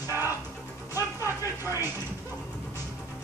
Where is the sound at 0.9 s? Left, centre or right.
Right.